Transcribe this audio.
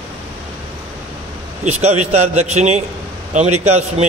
इसका विस्तार दक्षिणी अमेरिका में।